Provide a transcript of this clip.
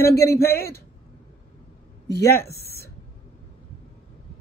I'm getting paid? Yes.